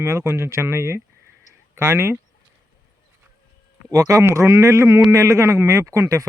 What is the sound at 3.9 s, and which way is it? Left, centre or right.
Speech, right.